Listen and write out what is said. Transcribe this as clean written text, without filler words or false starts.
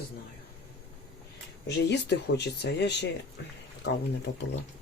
Знаю. Вже їсти хочеться, я ще каву не попила.